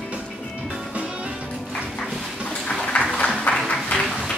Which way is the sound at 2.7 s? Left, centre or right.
Centre.